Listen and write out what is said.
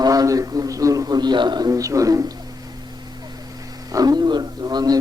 আমারে খুব জোর করিয়া আনছইন। আমি বর্তমানে।